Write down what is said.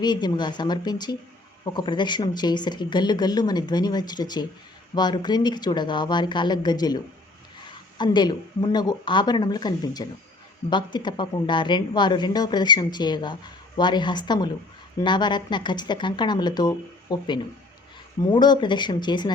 నైవేద్యముగా సమర్పించి ఒక ప్రదక్షిణం చేయుసరికి గల్లు గల్లుమని ధ్వని వచ్చుటచే వారు క్రిందికి చూడగా వారి కాళ్ళ గజ్జెలు, అందెలు మున్నగు ఆభరణములు కనిపించెను. భక్తి తప్పకుండా వారు రెండవ ప్రదక్షిణం చేయగా వారి హస్తములు నవరత్న ఖచ్చిత కంకణములతో ఒప్పెను. మూడవ ప్రదక్షిణం చేసిన.